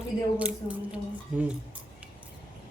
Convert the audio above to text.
દેવું પડશે મને તો. હમ.